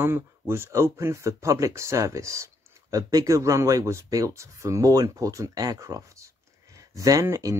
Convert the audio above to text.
Was opened for public service. A bigger runway was built for more important aircraft. Then, in